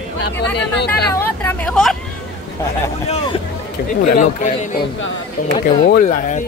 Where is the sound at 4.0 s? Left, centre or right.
Left.